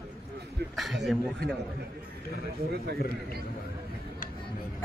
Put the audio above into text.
Jembo.